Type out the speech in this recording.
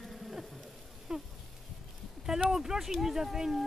Tout à l'heure au planche, il nous a fait une.